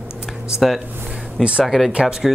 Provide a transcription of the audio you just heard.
So that these sockethead cap screws